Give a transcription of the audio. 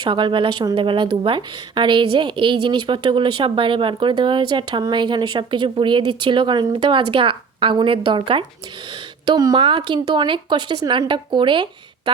সকালবেলা সন্ধ্যেবেলা দুবার। আর এই যে এই জিনিসপত্রগুলো সব বাইরে বার করে দেওয়া হয়েছে। আর ঠাম্মা এখানে সব কিছু পুড়িয়ে দিচ্ছিলো, কারণ এমনিতেও আজকে আগুনের দরকার। তো মা কিন্তু অনেক কষ্টে স্নানটা করে।